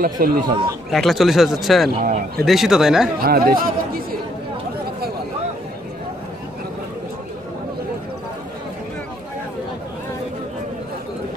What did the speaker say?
1,40,000। 1,40,000 চাচ্ছেন? দেশি তো তাই না? হ্যাঁ দেশি।